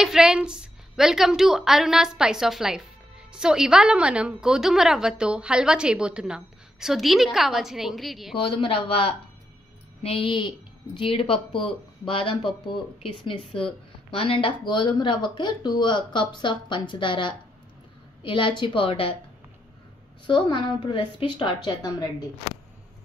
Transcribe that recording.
Hi friends, welcome to Aruna spice of life. So ఇవాళ మనం గోధుమ రవ్వతో హల్వా చేయబోతున్నాం. సో దీనికి కావాల్సిన ఇంగ్రీడియంట్ గోధుమ రవ్వ, నెయ్యి, జీడిపప్పు, బాదం పప్పు, కిస్మిస్. 1.5 గోధుమ రవ్వకి 2 కప్స్ ఆఫ్ పంచదార, ఇలాచీ పౌడర్. సో మనం ఇప్పుడు రెసిపీ స్టార్ట్ చేద్దాం రండి.